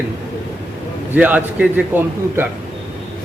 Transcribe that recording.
যে আজকে যে কম্পিউটার।